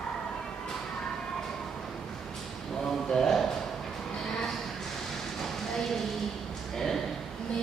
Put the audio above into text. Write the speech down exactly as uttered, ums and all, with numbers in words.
Mom, Dad, Dad, baby, and?